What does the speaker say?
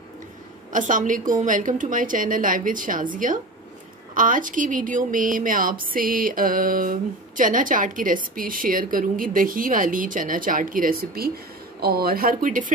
अस्सलाम वालेकुम, welcome to my channel live with Shazia. आज की वीडियो में मैं आपसे चना चाट की रेसिपी शेयर करूंगी, दही वाली चना चाट की रेसिपी। और हर कोई डिफरेंट।